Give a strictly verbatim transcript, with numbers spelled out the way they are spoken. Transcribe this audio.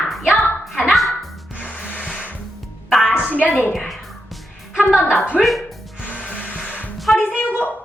하나, 마시며 내려요. 한 번 더, 둘, 허리 세우고.